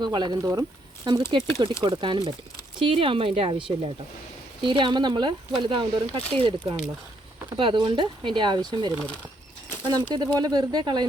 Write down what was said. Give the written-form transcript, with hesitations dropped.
വളരും തോറും നമുക്ക് കെട്ടി കെട്ടി കൊടുക്കാനും പറ്റും. ചീരയാകുമ്പോൾ അതിന്റെ ആവശ്യമില്ല കേട്ടോ. ചീരയാകുമ്പോൾ നമ്മൾ വലുതാവും തോറും കട്ട് ചെയ്തെടുക്കുകയാണല്ലോ. അപ്പോൾ അതുകൊണ്ട് അതിന്റെ ആവശ്യം വരുന്നില്ല. അപ്പോൾ നമുക്കിതുപോലെ വെറുതെ കളയുന്ന.